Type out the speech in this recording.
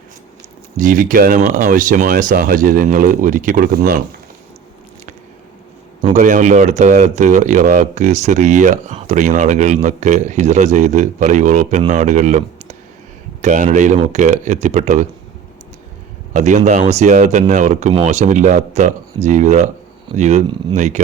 ജീവിക്കാനും ആവശ്യമായ സാഹചര്യങ്ങൾ ഒരുക്കി കൊടുക്കുന്നതാണ്. നമുക്കറിയാമല്ലോ, അടുത്ത കാലത്ത് ഇറാഖ്, സിറിയ തുടങ്ങിയ നാടുകളിൽ നിന്നൊക്കെ ഹിജ്റ ചെയ്ത് പല യൂറോപ്യൻ നാടുകളിലും കാനഡയിലുമൊക്കെ എത്തിപ്പെട്ടത്. അധികം താമസിയാതെ തന്നെ അവർക്ക് മോശമില്ലാത്ത ജീവിതം നയിക്കാൻ.